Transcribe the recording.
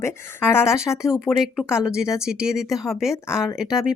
আর তার সাথে উপরে একটু কালো জিরা ছিটিয়ে দিতে হবে। আর এটা আমি